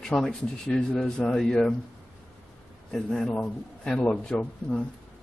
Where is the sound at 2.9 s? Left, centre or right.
Centre.